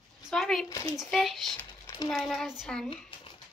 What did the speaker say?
So I rate these fish 9 out of 10.